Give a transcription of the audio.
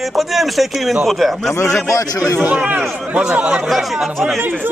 І подивимося, який він буде. А ми вже бачили його. Можна, пане Богдан, пане Богдан.